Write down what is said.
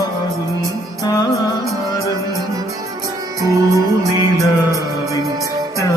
താരം പൂനിലാവിൻ.